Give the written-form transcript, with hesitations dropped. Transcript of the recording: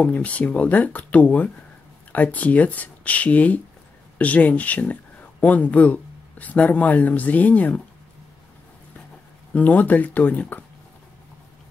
Помним символ, да? Кто, отец, чей, женщины. Он был с нормальным зрением, но дальтоник.